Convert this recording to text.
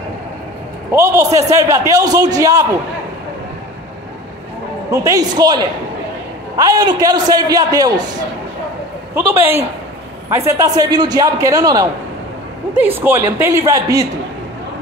Ou você serve a Deus ou o diabo. Não tem escolha. Ah, eu não quero servir a Deus. Tudo bem, mas você está servindo o diabo querendo ou não. Não tem escolha, não tem livre-arbítrio.